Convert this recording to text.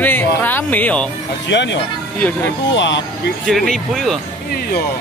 Ini rame yo. Hajian yo. Iya, jare. Aduh, apik. Jarene ibu yo. Iya.